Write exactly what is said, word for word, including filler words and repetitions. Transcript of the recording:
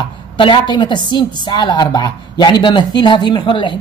طلع قيمة السين تسعة على أربعة، يعني بمثلها في محور الإحداث.